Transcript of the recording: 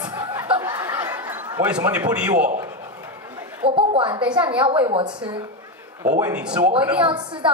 为什么你不理我？我不管，等一下你要喂我吃。我喂你吃，我一定要吃到。